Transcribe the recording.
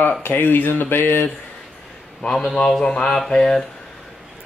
Kaylee's in the bed. Mom-in-law's on the iPad.